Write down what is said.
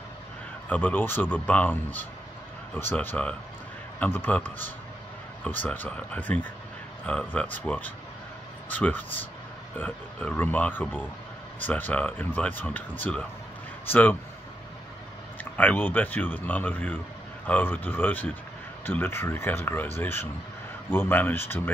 but also the bounds of satire and the purpose of satire. I think that's what Swift's remarkable satire invites one to consider. So I will bet you that none of you, however devoted to literary categorization, will manage to make